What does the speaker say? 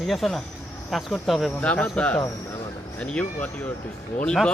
ঠিক আছে না? কাজ করতে হবে বন্ধু, কাজ করতে হবে। And you, what you are doing? Only